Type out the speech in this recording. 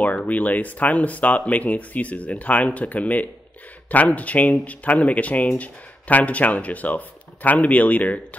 Relays, time to stop making excuses and time to commit, time to change, time to make a change, time to challenge yourself, time to be a leader.